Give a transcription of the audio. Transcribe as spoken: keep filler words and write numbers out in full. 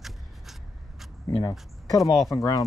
You know, cut them off and ground them.